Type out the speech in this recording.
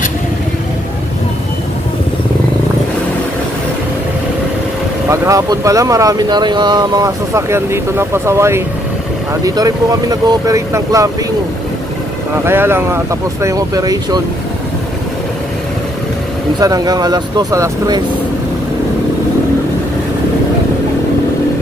Paghapon pala, marami na rin mga sasakyan dito na pasaway. Dito rin po kami nag-ooperate ng clamping. Kaya lang tapos na yung operation. Minsan hanggang alas 2, alas 3.